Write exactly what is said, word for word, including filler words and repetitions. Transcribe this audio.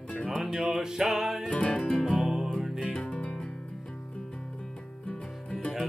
Turn on your shine in the morning.